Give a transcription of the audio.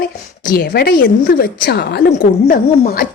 എവിടെ എന്ത് വെച്ചാലും കൊണ്ടങ്ങ് മാറ്റും.